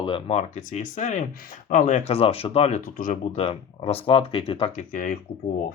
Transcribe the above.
Марки цієї серії. Але я казав, що далі тут уже буде розкладка йти так, як я їх купував.